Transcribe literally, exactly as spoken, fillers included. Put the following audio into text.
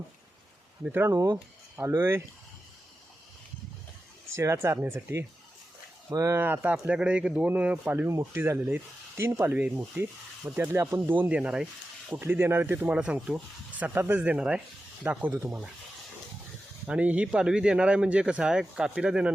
मित्रांनो, आलो आहे शेळ्या चारण्यासाठी. मग आता आपल्याकडे एक दोन पालवी मोठी झालेली आहेत, तीन पालवी आहेत मोठी. मग त्यातले आपण दोन देणार आहे. कुठली देणार आहे ते तुम्हाला सांगतो. सटातच देणार आहे, दाखवतो तुम्हाला. आणि ही पालवी देणार आहे म्हणजे कसं आहे, कापीला देणार.